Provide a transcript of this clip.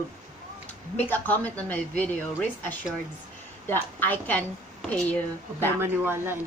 Make a comment on my video, rest assured that I can pay you Huwag kayo back. Maniwala.